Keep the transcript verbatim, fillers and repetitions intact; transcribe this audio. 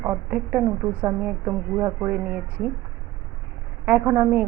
অর্ধেকটা নুডলস আমি একদম গুঁড়া করে নিয়েছি। এখন আমি।